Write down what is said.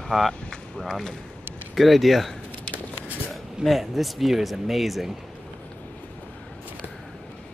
Hot ramen. Good idea. Man, this view is amazing.